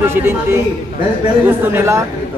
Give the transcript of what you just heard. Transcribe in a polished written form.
Presidente, gusto nila.